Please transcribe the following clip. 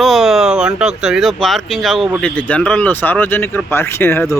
ಹೊಂಟೋಗ್ತವೆ. ಇದು ಪಾರ್ಕಿಂಗ್ ಆಗೋಗ್ಬಿಟ್ಟಿದೆ, ಜನರಲ್ಲು ಸಾರ್ವಜನಿಕರು ಪಾರ್ಕಿಂಗ್ ಅದು.